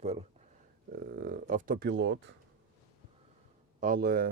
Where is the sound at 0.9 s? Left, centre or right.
Right.